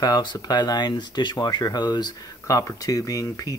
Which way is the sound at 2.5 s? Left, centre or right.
Left.